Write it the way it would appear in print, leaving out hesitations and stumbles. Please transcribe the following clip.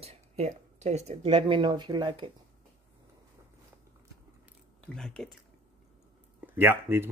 Here, taste it. Let me know if you like it. Do you like it? Yeah, needs.